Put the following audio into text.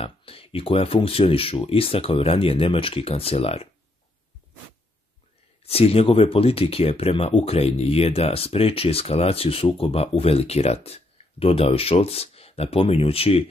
I koja funkcionišu, istakao je ranije nemački kancelar. Cilj njegove politike prema Ukrajini je da spreči eskalaciju sukoba u veliki rat, dodao je Scholz, napominjući.